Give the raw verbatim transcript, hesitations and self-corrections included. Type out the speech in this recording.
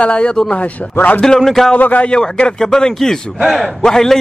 Balaayaduna hesha. War Cabdillow, ninkaa odagaa iyo waxgaradka badankiisu waxay la.